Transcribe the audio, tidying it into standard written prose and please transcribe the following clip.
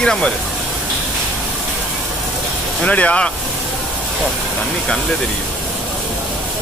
பாரு முன்னாடியா தண்ணி கண்ணிலே தெரியும்.